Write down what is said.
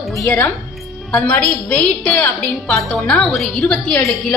உயரம். அது மாதிரி வெயிட்டு அப்படின்னு பார்த்தோம்னா ஒரு 27 கிலோ.